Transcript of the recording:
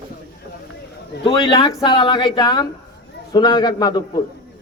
2 লাখ চারা লাগাইতাম চুনারুঘাট মাধবপুর।